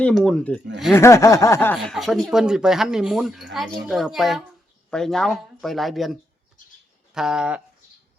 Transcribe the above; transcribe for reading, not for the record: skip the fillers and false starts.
นีมูนติ เพิ่นสิไปฮันนีมูน ฮันนีมูน เออไป ยาว ไปยาวไปหลายเดือน ถ้า